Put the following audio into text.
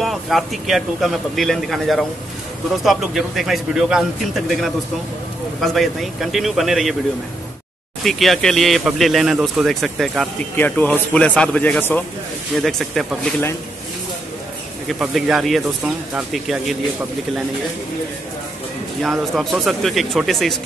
कार्तिकेय 2 का मैं public line दिखाने जा रहा हूँ। तो दोस्तों आप लोग जरूर देखना इस वीडियो का अंतिम तक देखना दोस्तों। बस भाई इतना ही, कंटिन्यू बने रहिए वीडियो में। कार्तिकेय के लिए ये पब्लिक लाइन है दोस्तों, देख सकते हैं कार्तिकेय 2 हाउसफुल है, 7 बजे का शो। ये देख सकते हैं पब्लिक लाइन, देखिए पब्लिक जा रही है दोस्तों, कार्तिकेय के लिए पब्लिक लाइन है ये। यहाँ दोस्तों आप सोच सकते हो कि एक छोटे से।